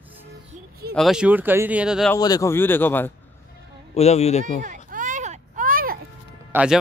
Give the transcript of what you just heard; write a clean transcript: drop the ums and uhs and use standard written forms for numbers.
अगर शूट कर ही नहीं है तो ज़रा वो देखो, व्यू देखो बाहर, उधर व्यू देखो। आजा।